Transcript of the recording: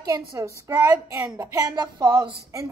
And subscribe, and the panda falls in.